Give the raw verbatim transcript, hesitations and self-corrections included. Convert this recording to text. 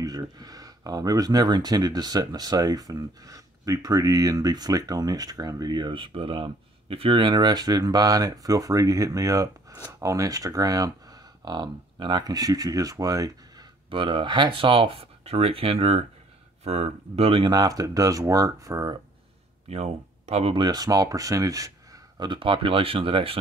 User. Um, it was never intended to sit in a safe and be pretty and be flicked on Instagram videos. But um, if you're interested in buying it, feel free to hit me up on Instagram, um, and I can shoot you his way. But uh, hats off to Rick Hinderer for building a knife that does work for, you know, probably a small percentage of the population that actually